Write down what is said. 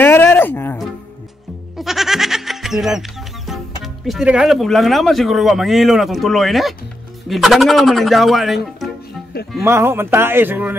Are. Pisti naghanap lang naman siguro wa mangilo na tong tuloy ne. Gidlangaw man ang jawa ning maho man tae siguro.